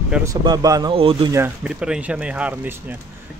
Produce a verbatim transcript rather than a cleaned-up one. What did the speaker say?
Pero sa baba ng odo niya, may diferensya na yung harness niya.